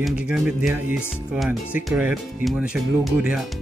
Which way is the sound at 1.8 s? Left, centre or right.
Centre.